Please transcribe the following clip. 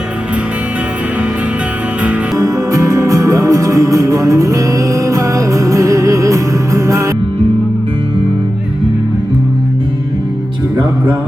ยังที่วันนี้ไม่มี ไหน ที่รักเรา